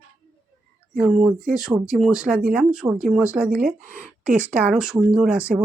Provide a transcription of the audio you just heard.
এর মধ্যে সবজি মশলা দিলাম। সবজি মশলা দিলে টেস্টটা আরও সুন্দর আসে।